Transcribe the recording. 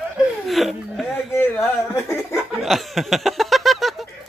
Ay, okay na.